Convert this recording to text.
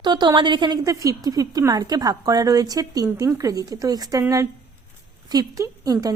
তো তোমাদের এখানে কিন্তু 50-50 মার্কে ভাগ করা রয়েছে 3-3 ক্রেডিটে। তো এক্সটার্নাল 50, ইন্টারনাল।